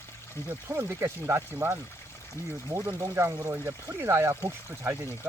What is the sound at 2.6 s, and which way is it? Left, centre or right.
Speech, right.